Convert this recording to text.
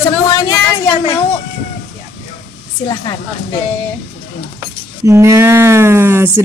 Semuanya yang mau silahkan. Oke. Nah,